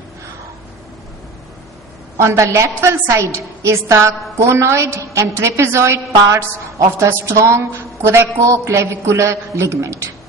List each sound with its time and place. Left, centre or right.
2.1 s a woman's voice: right